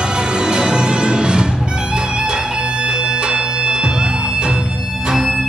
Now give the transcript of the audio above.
(no speech)